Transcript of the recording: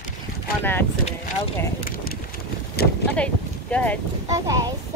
On accident. Okay. Okay, go ahead. Okay.